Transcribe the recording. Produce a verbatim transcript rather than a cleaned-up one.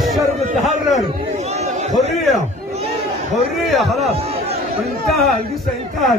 الشرق التحرر، حرية حرية، خلاص انتهى القصة، انتهت.